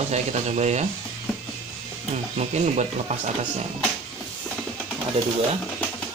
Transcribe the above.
Saya kita coba ya. Mungkin buat lepas atasnya. Ada dua.